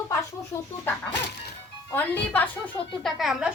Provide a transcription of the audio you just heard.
570 টাকা। হ্যাঁ, অনলি 570 টাকায় আমরা।